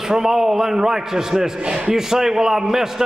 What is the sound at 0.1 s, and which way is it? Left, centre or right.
A man's voice, centre.